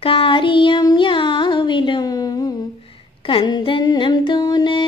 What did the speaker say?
காரியம் யாவிலும் கந்தன்னம் துணை.